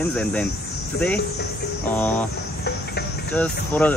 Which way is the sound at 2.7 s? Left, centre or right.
Left.